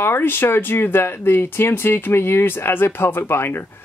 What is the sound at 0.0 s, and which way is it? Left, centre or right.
Speech, left.